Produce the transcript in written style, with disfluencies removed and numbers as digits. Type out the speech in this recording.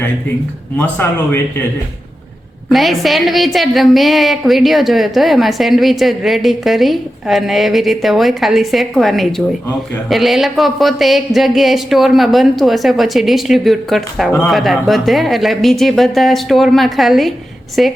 I think મસાલો વેચે છે. નહીં, સેન્ડવિચ જ. મેં એક વિડીયો જોયો હતો, એમાં સેન્ડવિચ જ રેડી કરી અને એવી રીતે હોય, ખાલી શેકવાની જ હોય. એટલે એ લોકો પોતે એક જગ્યાએ સ્ટોરમાં બનતું હશે, પછી ડિસ્ટ્રીબ્યુટ કરતા હોય કદાચ બધે. એટલે બીજી બધા સ્ટોરમાં ખાલી શેક.